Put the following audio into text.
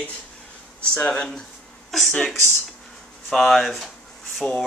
8, 7, 6, 5, 4.